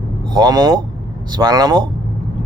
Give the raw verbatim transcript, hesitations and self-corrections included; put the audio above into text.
హోమము, స్మరణము.